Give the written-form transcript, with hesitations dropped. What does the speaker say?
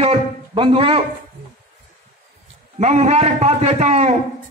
और बंधुओं, मैं मुबारकबाद देता हूं।